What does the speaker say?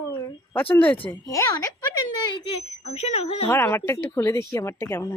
পছন্দ হয়েছে? হ্যাঁ, অনেক পছন্দ হয়েছে। আমি শোনো ভালো। ধর, আমারটা একটু খুলে দেখি, আমারটা কেমন।